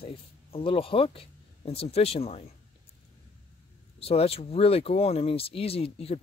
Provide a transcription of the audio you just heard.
A little hook and some fishing line. So that's really cool, and I mean, it's easy. You could